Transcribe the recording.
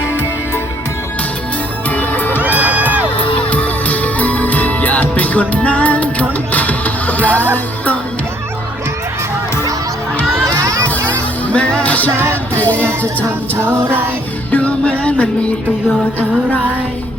อยากเป็นคนนั้นคน รักต้อง แม้ฉันพยายามจะทำเท่าไร ดูเหมือนมันมีประโยชน์อะไร